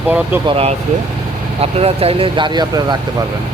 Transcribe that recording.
বরাদ্দ করা আছে, আপনারা চাইলে গাড়ি আপনারা রাখতে পারবেন।